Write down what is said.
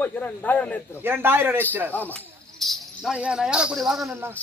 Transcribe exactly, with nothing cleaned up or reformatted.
இரண்டாயிரம் நேத்திரம். இரண்டாயிரம் நேத்திரம். ஆமா. நான் நான் ஏறக்கூடிய வாகனம் என்ன?